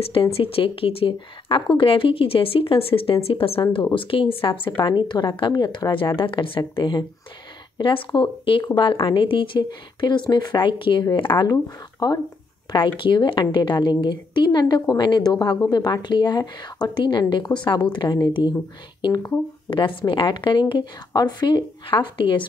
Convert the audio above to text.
Consistency check कीजिए। आपको gravy की जैसी कंसिस्टेंसी पसंद हो उसके हिसाब से पानी थोड़ा कम या थोड़ा ज़्यादा कर सकते हैं। रस को एक उबाल आने दीजिए, फिर उसमें फ्राई किए हुए आलू और फ्राई किए हुए अंडे डालेंगे। 3 अंडे को मैंने 2 भागों में बांट लिया है और 3 अंडे को साबुत रहने दी हूँ। इनको रस में ऐड करेंगे और फिर हाफ टी।